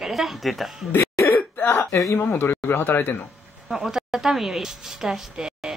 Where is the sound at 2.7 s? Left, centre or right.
Left.